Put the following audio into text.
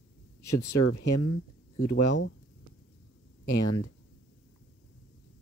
Should serve him who dwell and.